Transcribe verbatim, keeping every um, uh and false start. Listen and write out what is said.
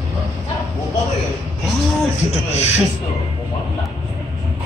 못 받아요. 아, 진짜, 씨.